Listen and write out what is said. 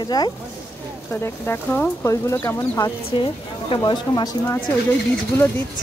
যায়। তো দেখো খইগুলো কেমন ভাজছে। একটা বয়স্ক মাসিমা আছে, ওই যে বীজগুলো দিচ্ছে।